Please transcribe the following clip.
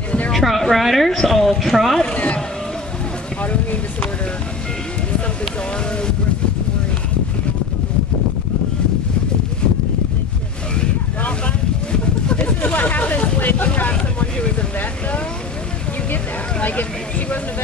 Trot riders, all trot. Autoimmune disorder, some bizarre respiratory. This is what happens when you have someone who is a vet, though. You get that. Like if she wasn't a vet,